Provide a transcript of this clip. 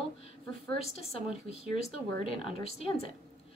refers to someone who hears the word and understands it.